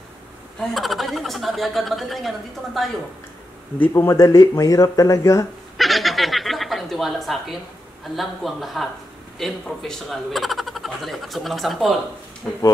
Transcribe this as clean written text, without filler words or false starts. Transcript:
Ay, naku, pwede mo sinabi agad. Madali lang yan. Nandito lang tayo. Hindi po madali. Mahirap talaga. Ay, naku, wala ka pa rin tiwala sa akin. Alam ko ang lahat. In professional way. O, dali. Gusto mo ng sample? Opo.